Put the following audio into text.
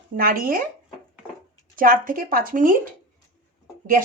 নাড়িয়ে 4 থেকে 5 minute gas.